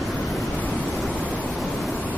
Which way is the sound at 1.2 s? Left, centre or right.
Centre.